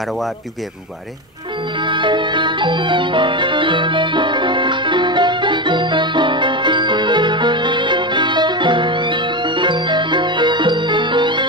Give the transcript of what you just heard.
ရဝပြုခဲ့ဖူးပါတယ်။